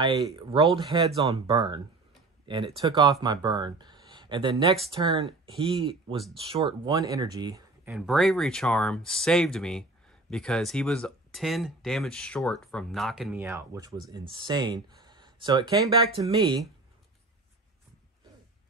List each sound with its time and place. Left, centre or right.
0.3 s speech: centre